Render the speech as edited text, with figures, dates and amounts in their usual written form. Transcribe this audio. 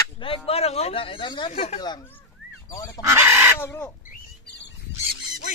Naik bareng, Om. Edan kan gua bilang. Kalau ada temennya gila, bro.